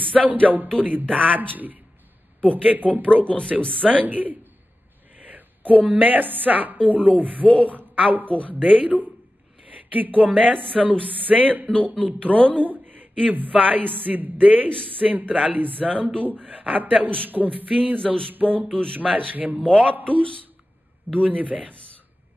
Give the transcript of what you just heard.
De autoridade, porque comprou com seu sangue, começa um louvor ao Cordeiro, que começa no trono e vai se descentralizando até os confins, aos pontos mais remotos do universo.